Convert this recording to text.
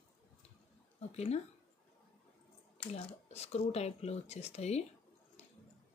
ఓకేనా? ఇలా స్క్రూ టైప్లో వచ్చేస్తాయి.